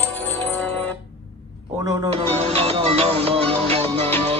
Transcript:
Oh no no no no no no no no no no no.